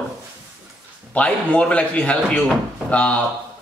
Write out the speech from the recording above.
Pipe more will actually help you.